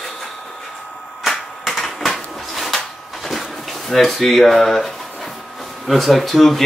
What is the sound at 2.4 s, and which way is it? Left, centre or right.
Drawer open or close, centre.